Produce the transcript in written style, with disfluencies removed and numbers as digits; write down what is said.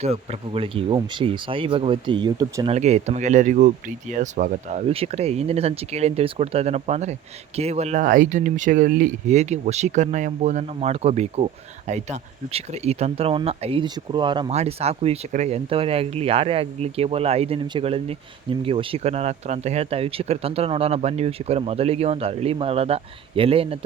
ಪ್ರಭುಗಳಿಗೆ ಓಂ Shri Sai Bhagavati YouTube ಚಾನಲ್ಗೆ ತಮಗೆಲ್ಲರಿಗೂ ಪ್ರೀತಿಯ ಸ್ವಾಗತ. ವೀಕ್ಷಕರೇ, ಇಂದಿನ ಸಂಚಿಕೆಯಲ್ಲಿ ಏನು ತಿಳಿಸ್ಕೊಡ್ತಾ ಇದ್ದೇನಪ್ಪ ಅಂದರೆ, ಕೇವಲ 5 ನಿಮಿಷಗಳಲ್ಲಿ ಹೇಗೆ ವಶೀಕರಣ ಎಂಬುದನ್ನು ಮಾಡ್ಕೋಬೇಕು ಆಯಿತಾ ವೀಕ್ಷಕರೇ. ಈ ತಂತ್ರವನ್ನು 5 ಶುಕ್ರವಾರ ಮಾಡಿ ಸಾಕು ವೀಕ್ಷಕರೇ. ಎಂಥವರೇ ಆಗಿರಲಿ, ಯಾರೇ ಆಗಿರಲಿ, ಕೇವಲ 5 ನಿಮಿಷಗಳಲ್ಲಿ ನಿಮಗೆ ವಶೀಕರಣರಾಗ್ತಾರೆ ಅಂತ ಹೇಳ್ತಾ ವೀಕ್ಷಕರೇ, ತಂತ್ರ ನೋಡೋಣ ಬನ್ನಿ ವೀಕ್ಷಕರೇ. ಮೊದಲಿಗೆ ಒಂದು ಅರಳಿ ಮರದ ಎಲೆಯನ್ನು.